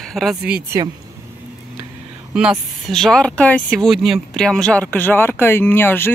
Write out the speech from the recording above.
Развитие. У нас жарко, сегодня прям жарко-жарко, неожиданно.